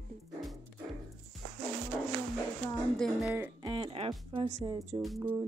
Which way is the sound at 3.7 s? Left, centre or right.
Centre.